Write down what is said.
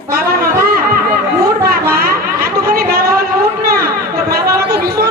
বাবা বাবা, উঠ বাবা, এতখানি বেলা হলো, উঠ না। তোর বাবা আমাকে ভীষণ।